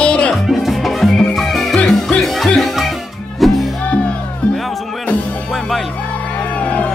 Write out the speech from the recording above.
Pegamos un buen baile.